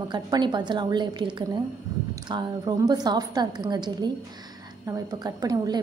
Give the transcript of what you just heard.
Cut பண்ணி பார்த்தலாம் உள்ளே எப்படி இருக்குன்னு. ரொம்ப சாஃப்டாக இருக்குங்க ஜெல்லி. நம்ம இப்போ கட் பண்ணி உள்ளே.